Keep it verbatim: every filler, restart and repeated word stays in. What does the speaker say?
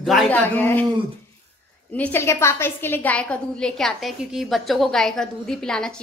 गाय का दूध। निश्चल के पापा इसके लिए गाय का दूध लेके आते हैं क्योंकि बच्चों को गाय का दूध ही पिलाना चाहिए।